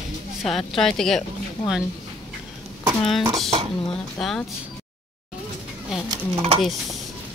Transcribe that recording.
So I try to get one crunch and one of that and this.